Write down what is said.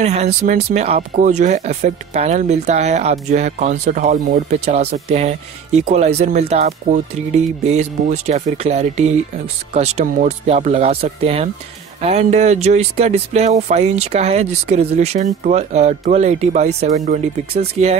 Enhancements में आपको जो है इफेक्ट पैनल मिलता है, आप जो है concert hall mode पे चला सकते हैं। इक्वलाइज़र मिलता है आपको, 3D base boost या फिर clarity custom modes पे आप लगा सकते हैं। एंड जो इसका डिस्प्ले है वो 5 इंच का है, जिसके resolution 1280 by 720 pixels की है।